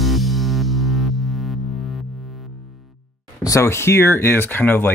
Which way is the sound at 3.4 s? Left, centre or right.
Left.